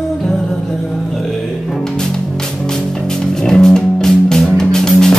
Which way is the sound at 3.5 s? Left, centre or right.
Centre.